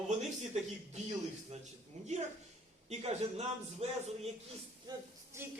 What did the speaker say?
Вони всі такі білих, значить, мундірах. І каже, нам звезли якісь стільки.